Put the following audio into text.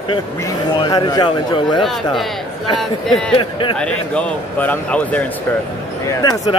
We won. How did y'all enjoy Webstock? Loved it. Loved it. I didn't go, but I was there in spirit. Yeah. That's what